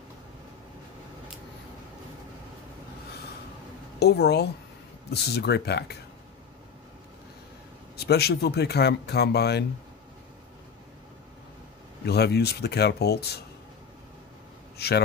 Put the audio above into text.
Overall, this is a great pack. Especially if you'll play Combine. You'll have use for the catapult. Shadow.